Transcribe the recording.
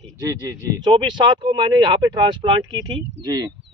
थी। जी जी जी। 24/7 को मैंने यहाँ पे ट्रांसप्लांट की थी। जी।